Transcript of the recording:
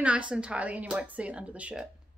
Nice and tidy, and you won't see it under the shirt.